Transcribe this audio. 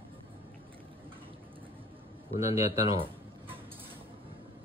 こんなんでやったの。